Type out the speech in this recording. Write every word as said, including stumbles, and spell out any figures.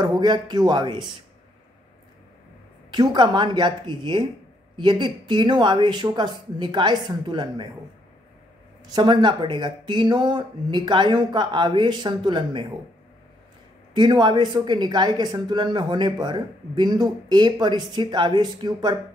हो गया Q आवेश। Q का मान ज्ञात कीजिए यदि तीनों आवेशों का निकाय संतुलन में हो। समझना पड़ेगा, तीनों निकायों का आवेश संतुलन में हो। तीनों आवेशों के निकाय के संतुलन में होने पर बिंदु A पर स्थित आवेश Q पर।